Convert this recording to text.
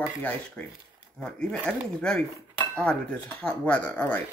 Coffee ice cream. Well, even everything is very odd with this hot weather. All right.